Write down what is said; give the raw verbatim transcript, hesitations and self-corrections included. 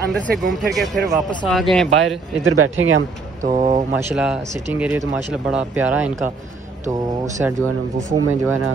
अंदर से घूम फिर के फिर वापस आ गए हैं बाहर, इधर बैठेंगे हम। तो माशाल्लाह सिटिंग एरिया तो माशाल्लाह बड़ा प्यारा है इनका। तो उस साइड जो है ना बुफू में जो है ना।